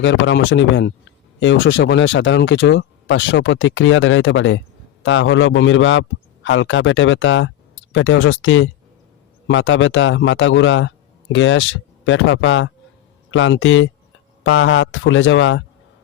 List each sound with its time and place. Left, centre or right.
0.0 s speech: left